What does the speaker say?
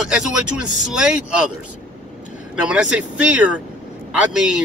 as a way to enslave others. Now, when I say fear, I mean